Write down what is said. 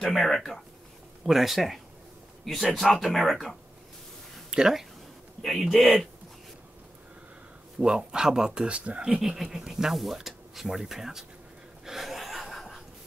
America. What'd I say? You said South America. Did I? Yeah, you did. Well, how about this then? Now what, smarty pants?